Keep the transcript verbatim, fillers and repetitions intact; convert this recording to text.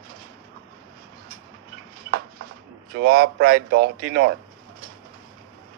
যোৱা প্ৰায় দহ দিনৰ।